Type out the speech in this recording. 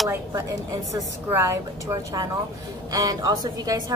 Like button and subscribe to our channel. And also, if you guys have